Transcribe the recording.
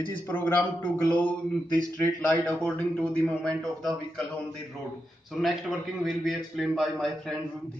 Which is programmed to glow the street light according to the movement of the vehicle on the road. So next working will be explained by my friend.